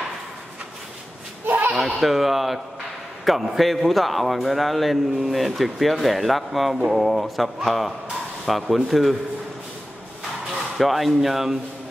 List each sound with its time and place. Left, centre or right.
1.4 s a sound: right
2.0 s a man's voice: centre
10.8 s a man's voice: centre